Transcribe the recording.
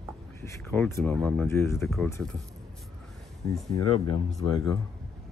Jakieś kolce mam nadzieję, że te kolce to nic nie robią złego.